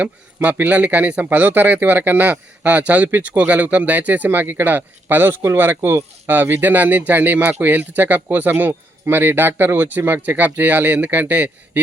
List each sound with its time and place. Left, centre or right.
0.3 s speech: right